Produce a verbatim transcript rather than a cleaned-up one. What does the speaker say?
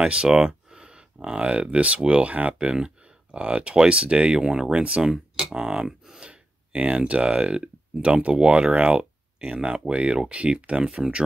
I saw. Uh, this will happen uh, twice a day. You'll want to rinse them um, and uh, dump the water out, and that way it'll keep them from drying.